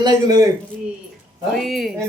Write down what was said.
Ui.